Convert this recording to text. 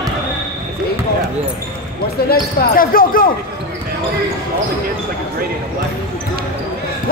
Yeah. What's the next foul? Kev, go, go! All the kids like a gradient of black.